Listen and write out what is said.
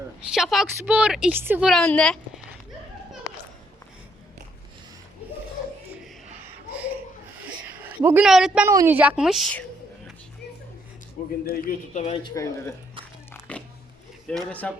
Şafakspor 2-0 önde. Bugün öğretmen oynayacakmış. Bugün de YouTube'da ben çıkayım dedi. Devir hesap.